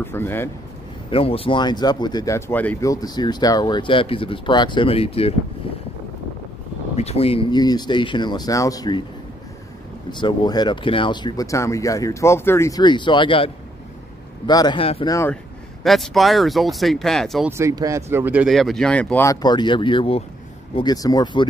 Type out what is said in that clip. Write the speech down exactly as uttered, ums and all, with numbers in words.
From that. It almost lines up with it. That's why they built the Sears Tower where it's at, because of its proximity to between Union Station and LaSalle Street. And so we'll head up Canal Street. What time we got here? twelve thirty-three. So I got about a half an hour. That spire is Old Saint Pat's. Old Saint Pat's is over there. They have a giant block party every year. We'll, we'll get some more footage.